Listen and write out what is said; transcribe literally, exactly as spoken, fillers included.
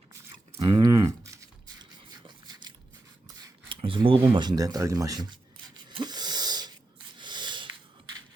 음. 그래서 먹어본 맛인데, 딸기 맛이.